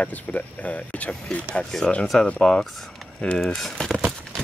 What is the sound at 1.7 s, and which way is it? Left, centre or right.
Speech, centre.